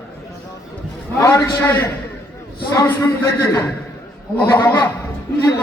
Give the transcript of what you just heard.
Tarık Şahin, Samsun Tekkeköy. Allah Allah.